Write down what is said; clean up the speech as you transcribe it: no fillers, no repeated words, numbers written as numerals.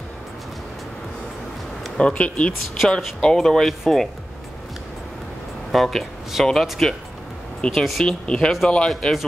Okay, it's charged all the way full. Okay, so that's good. You can see it has the light as